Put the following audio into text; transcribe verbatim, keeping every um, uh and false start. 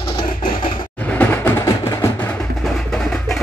(no speech)